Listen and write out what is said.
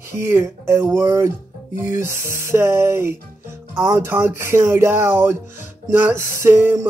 Hear a word you say. I'm talking out, not saying.